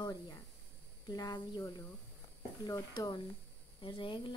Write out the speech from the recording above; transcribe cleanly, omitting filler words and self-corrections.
Gloria, gladiolo, glotón, regla.